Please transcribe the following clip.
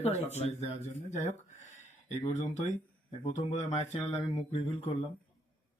করেছি। সারপ্রাইজ দেওয়ার জন্য। যাই হোক, এই পর্যন্তই। প্রথম বোধহয় মায়ের চ্যানেলে আমি মুখ রিভিল করলাম।